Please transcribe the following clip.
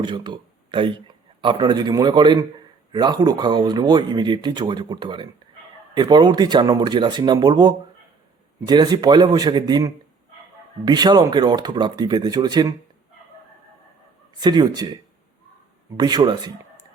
পর্যন্ত। তাই আপনারা যদি মনে করেন রাহু রক্ষা কবচ নেব, ইমিডিয়েটলি যোগাযোগ করতে পারেন। এর পরবর্তী 4 নম্বর যে রাশির নাম বলবো, যে রাশি পয়লা বৈশাখের দিন বিশাল অঙ্কের অর্থপ্রাপ্তি পেতে চলেছেন, সেটি হচ্ছে বৃষ রাশি।